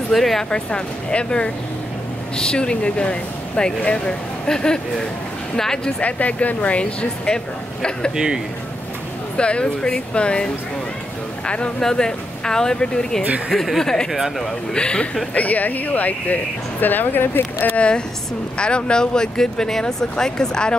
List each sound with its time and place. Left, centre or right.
0.1 s speech: centre
0.5 s speech: left
5.9 s speech: left
9.4 s speech: left
13.5 s speech: centre
14.7 s speech: left
15.3 s speech: left
17.7 s speech: left